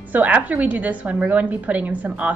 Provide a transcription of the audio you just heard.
So after we do this one, we're going to be putting in some